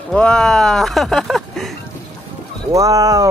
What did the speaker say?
Wow. Wow.